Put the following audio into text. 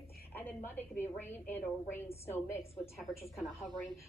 And then Monday could be a rain and or rain snow mix with temperatures kind of hovering.